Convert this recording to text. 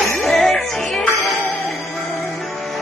Next year.